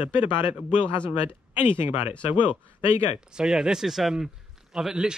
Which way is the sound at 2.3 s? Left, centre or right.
Right.